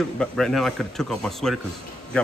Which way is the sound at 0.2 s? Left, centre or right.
Centre.